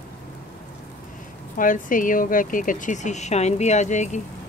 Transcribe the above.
Oil से ये होगा कि एक अच्छी सी शाइन भी आ जाएगी।